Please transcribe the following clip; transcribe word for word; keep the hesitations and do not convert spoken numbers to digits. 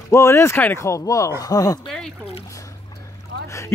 Well, it is kind of cold. Whoa. It's very cold.